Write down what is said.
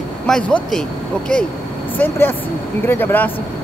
Mas vou ter, ok? Sempre é assim. Um grande abraço.